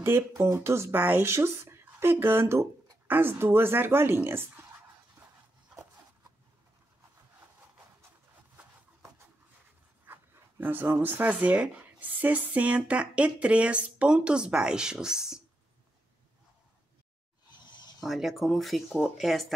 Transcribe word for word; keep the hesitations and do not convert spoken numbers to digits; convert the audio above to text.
De pontos baixos, pegando as duas argolinhas. Nós vamos fazer sessenta e três pontos baixos. Olha como ficou esta.